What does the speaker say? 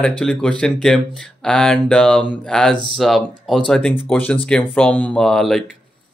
Actually question came, and as also I think questions came from like.